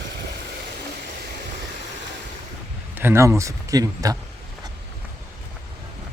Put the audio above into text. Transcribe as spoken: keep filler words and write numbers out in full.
대나무 숲길입니다.